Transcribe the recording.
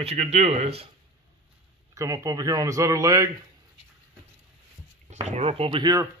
What you can do is come up over here on his other leg. Since we're up over here,